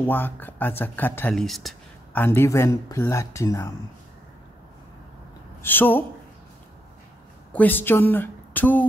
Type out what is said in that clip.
Work as a catalyst, and even platinum. So, question 2.